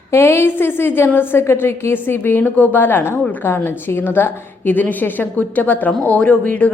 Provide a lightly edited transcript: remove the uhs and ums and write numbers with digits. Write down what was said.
AICC general secretary KC വേണുഗോപാലാണ് ഉദ്ഘാടനം ചെയ്യുന്നത്. ഇതിനുശേഷം കുറ്റപത്രം ഓരോ വീടുകൾ.